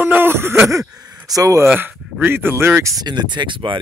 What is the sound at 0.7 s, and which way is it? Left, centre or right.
Speech, right.